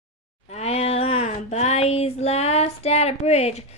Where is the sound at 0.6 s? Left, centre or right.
Left.